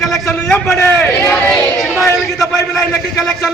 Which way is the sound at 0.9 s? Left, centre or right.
Left.